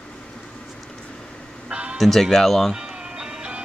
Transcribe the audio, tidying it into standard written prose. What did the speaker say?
Didn't take that long.